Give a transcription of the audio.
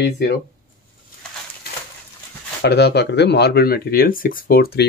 30. அடுத்ததாக பார்க்குறது marble material 6431.